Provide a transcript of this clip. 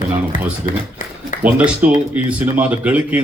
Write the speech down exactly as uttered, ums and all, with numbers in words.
ನಾನು ಭಾವಿಸಿದ್ದೇನೆ. ಒಂದಷ್ಟು ಈ ಸಿನಿಮಾದ ಗಳಿಕೆ.